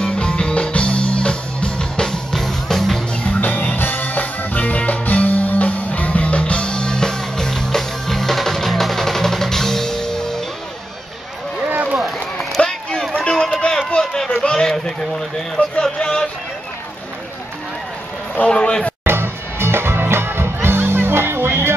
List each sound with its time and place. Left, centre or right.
0.0 s music: left; by 3.0 s centre
3.3 s music: left; by 10.4 s centre
12.5 s run: centre
13.3 s a sound: centre
15.8 s music: centre
18.5 s a sound: centre
19.0 s music: right